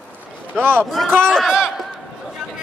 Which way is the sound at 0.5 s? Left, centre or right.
Right.